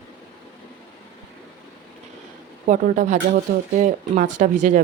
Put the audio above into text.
পটলটা ভাজা হতে হতে মাছটা ভিজে যাবে।